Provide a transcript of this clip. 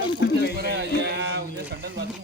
उद्या संडास बाथरूम.